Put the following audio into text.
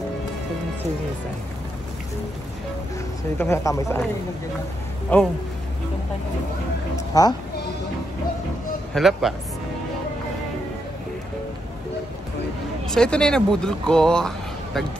So dito kaya tambay sa ano. Oh. Ha? Halapas. So ito na yung nabudol ko. Tag